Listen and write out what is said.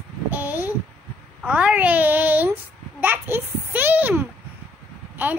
A orange. That is same. And